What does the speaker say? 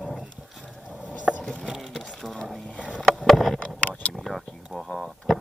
І з цієї сторони бачимо, як їх багато.